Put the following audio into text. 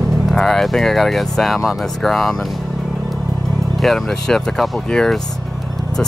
All right, I think I gotta get Sam on this Grom and get him to shift a couple gears to